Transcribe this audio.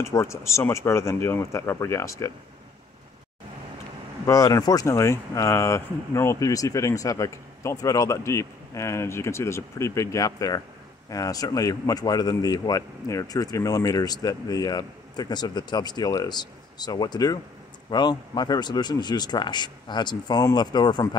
It's worked so much better than dealing with that rubber gasket. But unfortunately, normal PVC fittings don't thread all that deep, and as you can see, there's a pretty big gap there. Certainly much wider than the, what, 2 or 3 millimeters that the thickness of the tub steel is. So what to do? Well, my favorite solution is use trash. I had some foam left over from